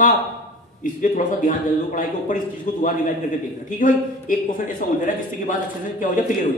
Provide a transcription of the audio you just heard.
इसलिए थोड़ा सा ध्यान दे दो पढ़ाई के ऊपर, इस चीज को दोबारा रिवाइज करके देखना, ठीक है भाई। एक क्वेश्चन ऐसा उलझ रहा है जिससे कि बात अच्छे से क्या हो जाए, क्लियर हो जाए।